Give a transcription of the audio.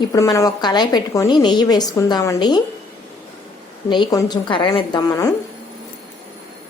ఇప్పుడు మనం ఒక కళాయి పెట్టుకొని నెయ్యి వేసుకుందామండి. నెయ్యి కొంచెం కరగనిద్దాం మనం.